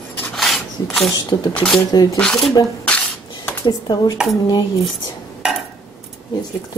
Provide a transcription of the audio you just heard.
Сейчас что-то приготовить из рыбы, из того, что у меня есть. Если кто